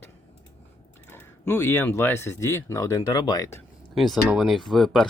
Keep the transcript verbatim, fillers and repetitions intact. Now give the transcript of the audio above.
Ну і M два S S D на один терабайт. Він встановлений в першому.